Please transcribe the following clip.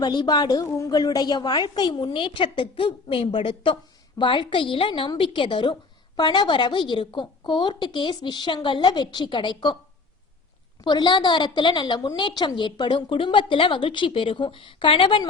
வழிபாடு உங்களுடைய வாழ்க்கை முன்னேற்றத்துக்கு மேம்படுத்தும். வாழ்க்கையில நம்பிக்கை தரும். பணவரவு இருக்கும். கோர்ட்டு கேஸ் விஷயங்கள்ல வெற்றி கிடைக்கும். பொருளாதாரத்துல நல்ல முன்னேற்றம் ஏற்படும். குடும்பத்துல மகிழ்ச்சி பெருகும். கணவன்.